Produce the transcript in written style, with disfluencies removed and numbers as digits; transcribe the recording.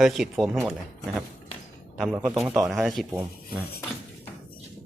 จะฉีดโฟมทั้งหมดเลยนะครับ ตามรอยข้อตรงข้อต่อนะครับจะฉีดโฟมนะ